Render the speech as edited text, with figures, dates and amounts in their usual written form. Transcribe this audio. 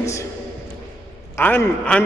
I'm